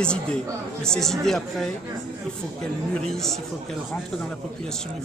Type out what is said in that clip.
Idées. Mais ces idées, après, il faut qu'elles mûrissent, il faut qu'elles rentrent dans la population.